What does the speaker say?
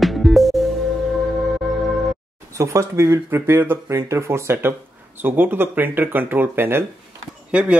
So first we will prepare the printer for setup. So go to the printer control panel. Here we